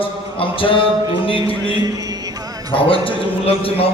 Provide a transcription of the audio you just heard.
आमच्या दोन्ही तिन्ही भावांच्या जे मुलांचे नाव.